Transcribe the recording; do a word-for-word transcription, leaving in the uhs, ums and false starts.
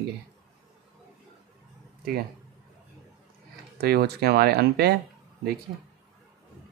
ठीक है, तो ये हो चुके हैं हमारे अनपेयर। देखिए।